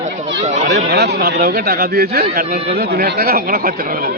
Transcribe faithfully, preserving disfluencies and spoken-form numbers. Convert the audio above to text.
আরে মারা সাতরাওকে টাকা দিয়েছে অ্যাডভান্স করে তিন হাজার টাকা, ওখানে খরচা করে ফেলেছে।